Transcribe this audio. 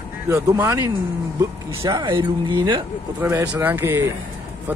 Domani, boh, chissà, è lunghina, potrebbe essere anche.